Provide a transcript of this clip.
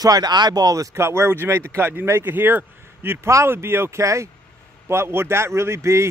Try to eyeball this cut. Where would you make the cut? You'd make it here. You'd probably be okay, but would that really be